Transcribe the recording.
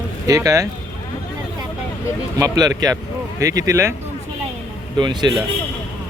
हे काय? Muffler cap. हे कितीला आहे? 200ला येणार. 200ला.